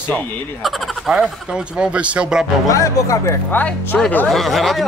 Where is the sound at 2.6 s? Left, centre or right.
Left.